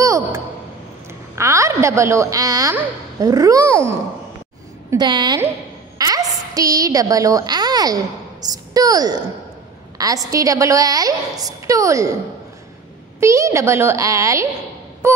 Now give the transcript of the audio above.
Book. ROOM, room. Then STOOL, stool. STOOL, stool. POOL.